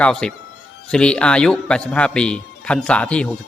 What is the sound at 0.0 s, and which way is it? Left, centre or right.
A man's voice, centre.